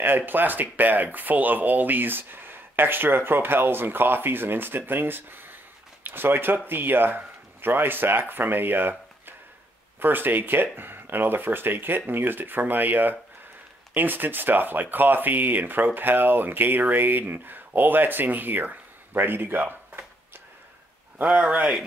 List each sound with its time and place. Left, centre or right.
0.0 s speech: right
21.2 s speech: right